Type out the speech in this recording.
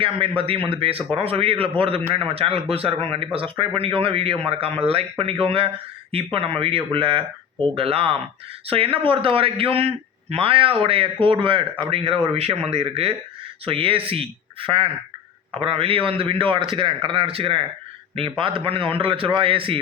Campaign பற்றியும் வந்து பேச போகிறோம். ஸோ வீடியோக்குள்ளே போகிறதுக்கு முன்னாடி நம்ம சேனலுக்கு புதுசாக இருக்கணும், கண்டிப்பாக சப்ஸ்கிரைப் பண்ணிக்கோங்க, வீடியோ மறக்காமல் லைக் பண்ணிக்கோங்க. இப்போ நம்ம வீடியோக்குள்ளே போகலாம். ஸோ என்னை பொறுத்த வரைக்கும் மாயாவுடைய கோட்வேர்ட் அப்படிங்கிற ஒரு விஷயம் வந்து இருக்குது. So AC, fan, அப்புறம் வெளியே வந்து விண்டோ அடைச்சிக்கிறேன், கடன் அடைச்சிக்கிறேன், நீங்கள் பார்த்து பண்ணுங்கள். 1.5 லட்ச ரூபா ஏசி.